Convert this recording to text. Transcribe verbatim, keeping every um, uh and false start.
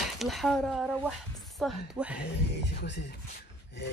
واحد الحرارة، واحد الصهد، واحد. C'est quoi c'est؟